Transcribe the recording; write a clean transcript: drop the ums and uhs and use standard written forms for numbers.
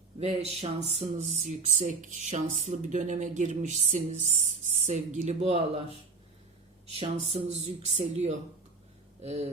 Ve şansınız yüksek, şanslı bir döneme girmişsiniz sevgili boğalar. Şansınız yükseliyor.